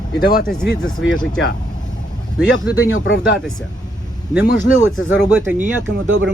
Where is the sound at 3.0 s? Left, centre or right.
Left.